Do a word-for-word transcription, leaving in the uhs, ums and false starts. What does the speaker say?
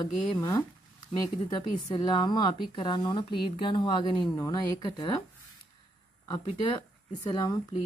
වගේම මේකෙදිත් අපි ඉස්සෙල්ලාම අපි කරන්න ඕන ප්ලීට් ගන්න හොයාගෙන ඉන්න ඕන. ඒකට අපිට ඉස්සෙල්ලාම.